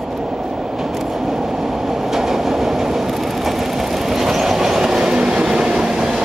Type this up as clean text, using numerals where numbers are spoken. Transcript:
(no speech)